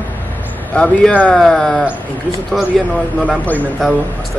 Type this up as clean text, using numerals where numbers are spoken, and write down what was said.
Había, incluso todavía no la han pavimentado hasta